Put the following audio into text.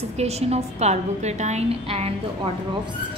Classification of carbocation and the order of.